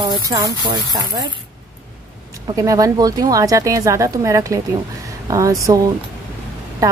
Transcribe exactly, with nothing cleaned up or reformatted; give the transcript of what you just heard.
Charm for tower. Okay, मैं one बोलती हूँ, आ जाते हैं ज़्यादा तो मैं रख लेती हूँ। सो।